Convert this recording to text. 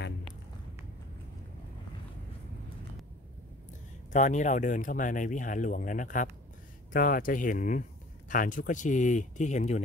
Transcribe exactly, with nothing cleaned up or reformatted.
ก็นี่เราเดินเข้ามาในวิหารหลวงแล้วนะครับ ก็จะเห็นฐานชุกชีที่เห็นอยู่